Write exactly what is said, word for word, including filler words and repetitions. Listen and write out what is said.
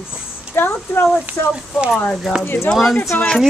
Don't throw it so far, though. Yeah, don't make her go out.